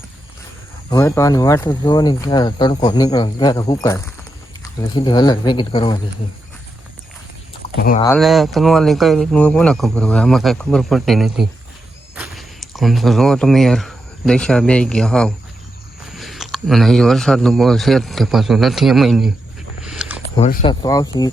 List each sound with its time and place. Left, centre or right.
0.9 s speech: centre
8.0 s speech: centre
19.8 s a sound: centre
20.3 s speech: left
20.8 s speech: centre